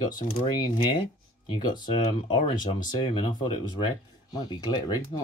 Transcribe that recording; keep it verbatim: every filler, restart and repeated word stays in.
Got some green here. You've got some orange, I'm assuming. I thought it was red. Might be glittery.